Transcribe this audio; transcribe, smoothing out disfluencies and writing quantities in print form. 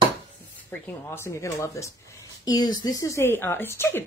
It's freaking awesome. You're going to love this. This is a, it's chicken.